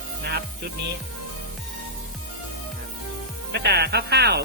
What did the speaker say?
นะครับ ชุดนี้ นะครับ ก็จะคร่าวๆ